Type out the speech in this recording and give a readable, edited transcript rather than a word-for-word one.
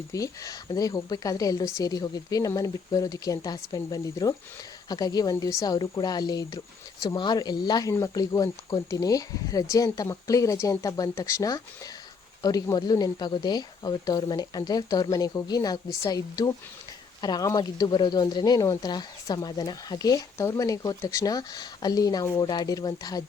ಹೋಗಿದ್ವಿ. ಅಂದರೆ ಹೋಗಬೇಕಾದ್ರೆ ಎಲ್ಲರೂ ಸೇರಿ ಹೋಗಿದ್ವಿ. ನಮ್ಮನ್ನು ಬಿಟ್ಟು ಬರೋದಕ್ಕೆ ಅಂತ ಹಸ್ಬೆಂಡ್ ಬಂದಿದ್ದರು. ಹಾಗಾಗಿ ಒಂದು ದಿವಸ ಅವರು ಕೂಡ ಅಲ್ಲೇ ಇದ್ದರು. ಸುಮಾರು ಎಲ್ಲ ಹೆಣ್ಮಕ್ಳಿಗೂ ಅಂದ್ಕೊತೀನಿ, ರಜೆ ಅಂತ ಮಕ್ಕಳಿಗೆ ರಜೆ ಅಂತ ಬಂದ ತಕ್ಷಣ ಅವ್ರಿಗೆ ಮೊದಲು ನೆನಪಾಗೋದೇ ಅವ್ರ ತವ್ರ ಮನೆ. ಅಂದರೆ ತವ್ರ ಮನೆಗೆ ಹೋಗಿ 4 ದಿವಸ ಇದ್ದು ಆರಾಮಾಗಿದ್ದು ಬರೋದು ಅಂದ್ರೇ ಏನೋ ಒಂಥರ ಸಮಾಧಾನ. ಹಾಗೆ ತವ್ರ ಮನೆಗೆ ಹೋದ ತಕ್ಷಣ ಅಲ್ಲಿ ನಾವು ಓಡಾಡಿರುವಂತಹ.